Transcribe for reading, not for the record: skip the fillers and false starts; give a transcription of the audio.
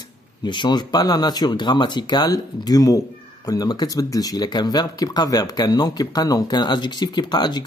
Ne change pas la nature grammaticale du mot. قلنا ما كتبدلش، الا كان verbe كيبقى verbe، كان nom كيبقى nom، كان adjectif كيبقى adjectif.